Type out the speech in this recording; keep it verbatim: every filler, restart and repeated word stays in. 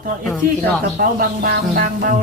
เอฟซีกับกระเป๋าบางบางบางเบา